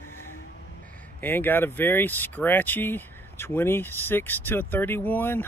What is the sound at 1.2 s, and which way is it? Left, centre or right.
Speech, centre.